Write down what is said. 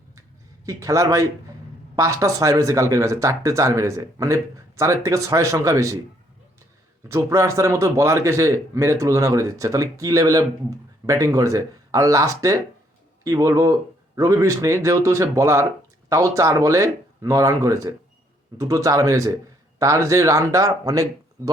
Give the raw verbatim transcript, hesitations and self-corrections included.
কি খেলার ভাই, পাঁচটা ছয় মেরেছে কালকের ম্যাচে, চারটে চার মেরেছে, মানে চারের থেকে ছয়ের সংখ্যা বেশি। জোফরা আর্চারের মতো বলারকে সে মেরে তুলোধনা করে দিচ্ছে, তাহলে কী লেভেলে ব্যাটিং করেছে। আর লাস্টে কি বলবো, রবি বিষ্ণোই যেহেতু সে বলার, তাও চার বলে ন রান করেছে, দুটো চার মেরেছে। তার যে রানটা অনেক।